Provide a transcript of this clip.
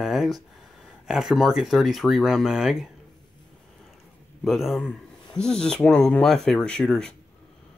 Mags. Aftermarket 33 round mag. But this is just one of my favorite shooters.